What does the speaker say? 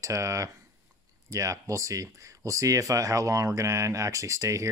yeah, we'll see. We'll see if how long we're gonna actually stay here.